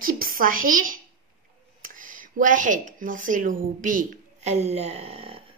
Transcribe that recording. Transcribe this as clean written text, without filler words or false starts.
التركيب الصحيح واحد نصله.